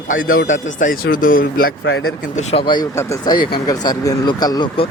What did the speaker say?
ফায়দা উঠাতে চাই শুধু ব্ল্যাক ফ্রাইডের, কিন্তু সবাই উঠাতে চাই এখানকার সার্বিয়ান লোকাল লোকও।